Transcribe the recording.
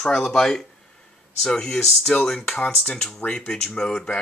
Trilobite, so he is still in constant rapage mode back